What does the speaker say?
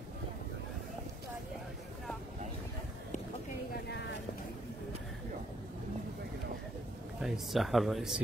هاي الساحة الرئيسية.